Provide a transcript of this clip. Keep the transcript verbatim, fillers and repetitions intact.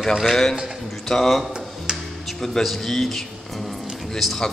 Verveine, du thym, un petit peu de basilic, euh, de l'estragon.